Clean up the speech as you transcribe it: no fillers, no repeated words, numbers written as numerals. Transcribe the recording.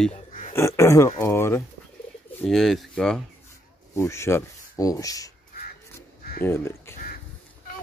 और ये इसका पूछर पूंछ, ये देखें।